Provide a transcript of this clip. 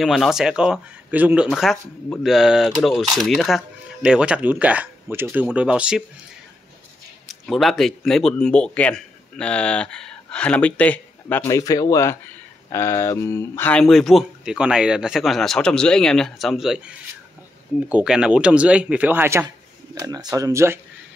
Nhưng mà nó sẽ có cái dung lượng nó khác, cái độ xử lý nó khác, đều có chặt nhún cả. 1,4 triệu một đôi bao ship. Một bác thì lấy một bộ kèn 25XT, bác lấy phễu 20 vuông thì con này sẽ còn là 650 anh em nhé, 650. Cổ kèn là 450, vì phễu 200, 650.